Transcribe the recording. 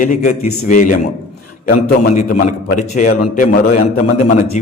తేలిగ్గా తీసివేయలేము. ఎంతోమందితో మనకు పరిచయాలు ఉంటే మరో ఎంతమంది మన